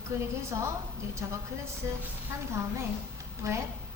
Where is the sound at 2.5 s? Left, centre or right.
Right.